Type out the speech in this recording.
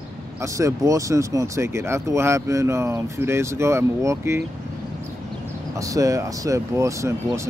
I said Boston's gonna take it. After what happened a few days ago at Milwaukee, I said Boston.